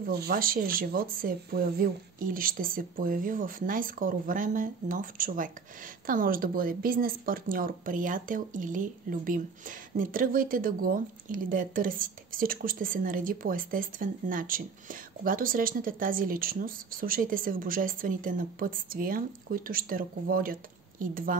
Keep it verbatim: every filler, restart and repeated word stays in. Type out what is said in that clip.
Във вашия живот се е появил или ще се появи в най-скоро време нов човек. Това може да бъде бизнес партньор, приятел или любим. Не тръгвайте да го или да я търсите. Всичко ще се нареди по естествен начин. Когато срещнете тази личност, вслушайте се в божествените напътствия, които ще ръководят и двама.